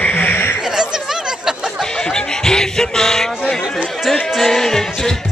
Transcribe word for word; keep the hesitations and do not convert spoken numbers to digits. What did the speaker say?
It doesn't matter. Here's the